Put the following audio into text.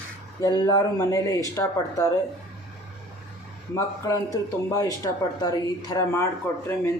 ಎಲ್ಲರೂ ಮನೇಲೇ ಇಷ್ಟಪಡ್ತಾರೆ. ಮಕ್ಕಳಂತೂ ತುಂಬ ಇಷ್ಟಪಡ್ತಾರೆ ಈ ಥರ ಮಾಡಿಕೊಟ್ರೆ.